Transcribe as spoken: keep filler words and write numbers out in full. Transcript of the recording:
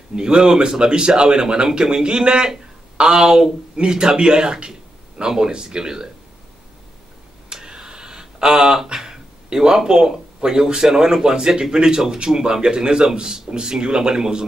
Ni wewe umesababisha awe na mwanamke mwingine au ni tabia yake? Naomba unisikilize. Uh, iwapo kwenye uhusiano wenu kuanzia kipindi cha uchumba hamjatengeneza msingi ule ambao.